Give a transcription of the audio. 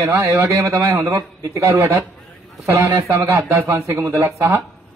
වෙනවා. ඒ වගේම තමයි හොඳම පිතිකරුවටත් කුසලානයක් සමග 7500ක මුදලක් සහ.